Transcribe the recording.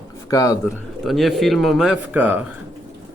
W kadr. To nie film o mewkach.